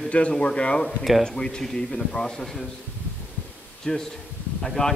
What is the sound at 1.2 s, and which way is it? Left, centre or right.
A man's voice, centre.